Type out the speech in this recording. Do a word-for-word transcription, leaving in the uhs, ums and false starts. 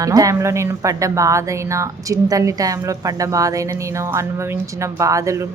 ఈ టైంలో నేను పడ్డ బాధ అయినా, చిన్న తల్లి టైంలో పడ్డ బాధ అయినా, నేను అనుభవించిన బాధలు.